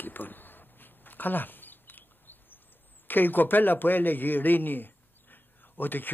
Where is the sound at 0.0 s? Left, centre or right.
Left.